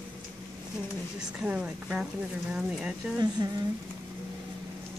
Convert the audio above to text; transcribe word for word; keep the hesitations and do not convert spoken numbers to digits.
So just kind of like wrapping it around the edges. Mm-hmm.